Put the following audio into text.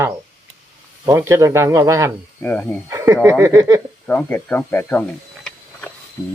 27 ดังๆ งวดว่าหั่น เออ นี่ 27 27 28 21